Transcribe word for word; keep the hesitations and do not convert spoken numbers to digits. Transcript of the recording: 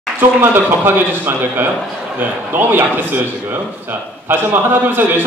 조금만 더 격하게 해주시면 안 될까요? 네, 너무 약했어요 지금. 자, 다시 한번 하나 둘 셋 외쳐.